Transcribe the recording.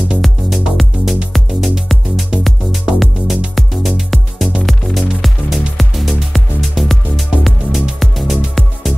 (no speech)